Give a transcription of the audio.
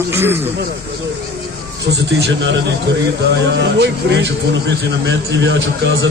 Što se tiče narednih korida, ja neću puno biti nametljiv, ja ću kazati.